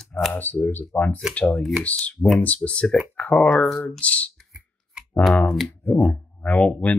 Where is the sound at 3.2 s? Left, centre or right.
Left.